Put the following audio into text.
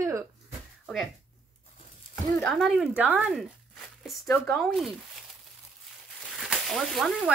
Okay. Dude, I'm not even done. It's still going. I was wondering why.